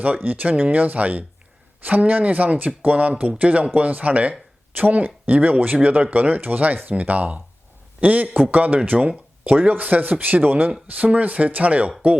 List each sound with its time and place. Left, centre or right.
0.0 s speech: right